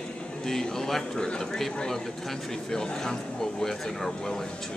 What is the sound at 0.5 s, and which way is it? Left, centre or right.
Speech, centre.